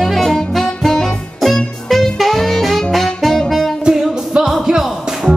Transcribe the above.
Feel the funk, y'all.